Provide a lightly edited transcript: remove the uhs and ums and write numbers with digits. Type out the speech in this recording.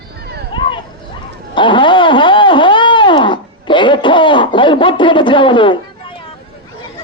ఆహా, ఆహా, ఆహా. కేక, లైన్ పూర్తిగా టచ్ కావాలి.